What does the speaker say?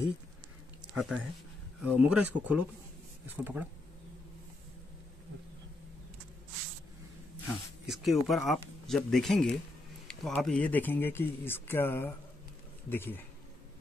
ही आता है। मुगरा इसको खोलो तो इसको पकड़ो। हाँ, इसके ऊपर आप जब देखेंगे तो आप ये देखेंगे कि इसका देखिए।